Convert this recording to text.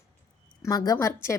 మగ్గం వర్క్.